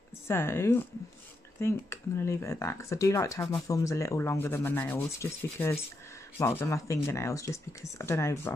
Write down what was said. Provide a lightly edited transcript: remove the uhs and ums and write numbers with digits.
So I think I'm going to leave it at that, because I do like to have my thumbs a little longer than my nails, just because, well, than my fingernails, just because, I don't know,